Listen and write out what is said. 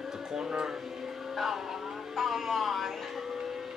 The corner. Oh, come on.